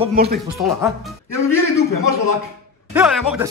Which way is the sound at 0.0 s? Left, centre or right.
Right.